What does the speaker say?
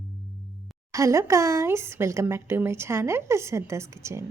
Hello guys, welcome back to my channel Saritha's Kitchen.